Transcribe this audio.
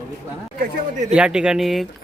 या ठिकाणी.